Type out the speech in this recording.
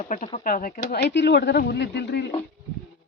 ಟಪ ಟಪ ಕಳ್ದು ಹಾಕಿದ್ರೆ ಐತಿ. ಇಲ್ಲಿ ಹೊಡೆದ್ರೆ ಹುಲ್ಲು ಇದ್ದಿಲ್ರಿ ಇಲ್ಲಿ.